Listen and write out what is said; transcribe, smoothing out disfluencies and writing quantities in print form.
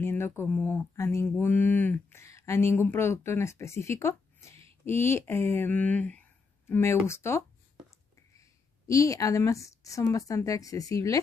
Como a ningún producto en específico. Y me gustó. Y además son bastante accesibles.